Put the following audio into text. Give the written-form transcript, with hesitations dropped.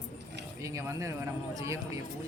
இங்கே வந்து நம்ம செய்யக்கூடிய பூஜை.